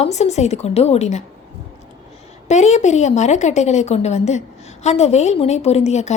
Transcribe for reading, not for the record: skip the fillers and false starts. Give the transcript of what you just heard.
துவம்சம் செய்து கொண்டு ஓடின. பெரிய பெரிய மரக்கட்டைகளை கொண்டு வந்து அந்த வேல் முனை பொருந்திய.